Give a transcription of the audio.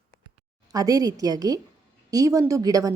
ಅದೇ ರೀತಿಯಾಗಿ ಈ ಒಂದು ಗಿಡವನ್ನು.